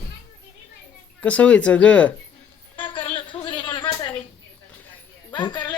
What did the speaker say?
कसं व्हायचं ग? भाकर फुगली म्हणून हाताने भाकर.